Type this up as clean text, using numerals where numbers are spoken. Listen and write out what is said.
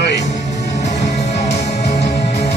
い。